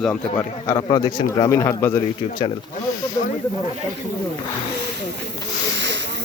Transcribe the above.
জানতে পারে। আর আপনারা দেখছেন গ্রামীণ হাট বাজার ইউটিউব চ্যানেল।